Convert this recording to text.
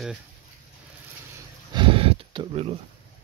Tutup dulu.